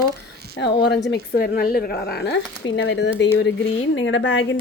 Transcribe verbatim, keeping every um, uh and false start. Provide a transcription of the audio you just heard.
Orange mix വരുന്ന നല്ലൊരു കളറാണ്. പിന്നെ വരുന്നത് ഈ ഒരു ഗ്രീൻ. നിങ്ങളുടെ ബാഗിന്റെ.